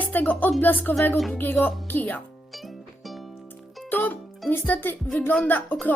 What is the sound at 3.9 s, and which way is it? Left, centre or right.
Speech, left.